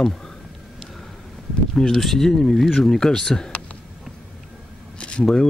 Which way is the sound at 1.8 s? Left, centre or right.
Centre.